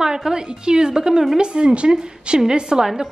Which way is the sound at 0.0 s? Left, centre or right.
Centre.